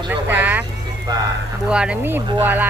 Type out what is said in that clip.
นะจ๊ะ บัวนะมีบัวหล